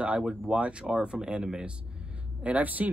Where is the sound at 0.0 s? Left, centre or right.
Centre.